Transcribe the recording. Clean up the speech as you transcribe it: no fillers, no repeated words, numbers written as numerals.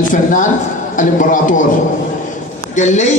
الفنان الإمبراطور. قال لي.